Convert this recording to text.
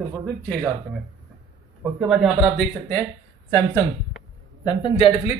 सिर्फ और सिर्फ 6000 रुपये में। उसके बाद यहाँ पर आप देख सकते हैं सैमसंग Z flip.